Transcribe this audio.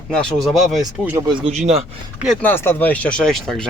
Naszą zabawę. Jest późno, bo jest godzina 15:26, także.